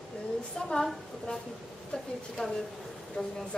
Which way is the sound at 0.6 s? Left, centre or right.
Centre.